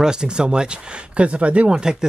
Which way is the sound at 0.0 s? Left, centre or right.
Centre.